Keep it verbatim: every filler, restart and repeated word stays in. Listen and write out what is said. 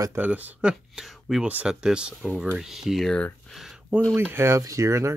That is, we will set this over here. What do we have here in our